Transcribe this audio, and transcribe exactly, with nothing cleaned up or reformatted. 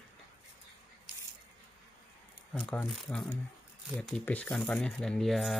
Kawan-kawan, dia tipis kawan-kawan ya, dan dia.